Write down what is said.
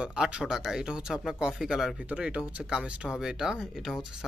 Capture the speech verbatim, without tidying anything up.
আটশো টাকা। এটা হচ্ছে আপনার কফি কালার ভিতরে, এটা হচ্ছে কামিজটা হবে, এটা এটা হচ্ছে।